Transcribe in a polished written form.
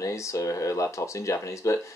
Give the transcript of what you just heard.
So her laptop's in Japanese, but